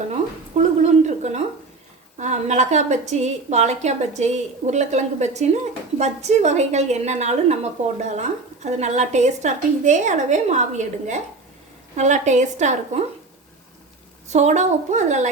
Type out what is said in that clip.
குளு குளுன்னு இருக்கணும். மிளகா பஜ்ஜி, வாழைக்காய் பஜ்ஜி, உருளைக்கிழங்கு பஜ்ஜின்னு பஜ்ஜி வகைகள் என்னன்னாலும் நம்ம போடலாம். அது நல்லா டேஸ்ட்டாக இருக்கும். இதே அளவே மாவு எடுங்க, நல்லா டேஸ்ட்டாக இருக்கும். சோடா உப்பும் அதில்.